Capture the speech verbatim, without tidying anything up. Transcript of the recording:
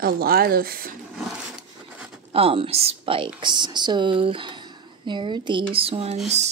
A lot of um, spikes. So there are these ones.